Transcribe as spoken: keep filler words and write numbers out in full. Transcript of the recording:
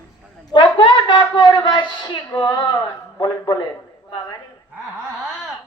ওগো নগরবাসীগণ। বলেন বলেন। বাবারে।